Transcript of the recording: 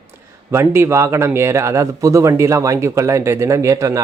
வண்டி வாகனம் ஏற, அதாவது புது வண்டியெலாம் வாங்கி கொள்ள இன்றைய தினம் ஏற்ற நாள்.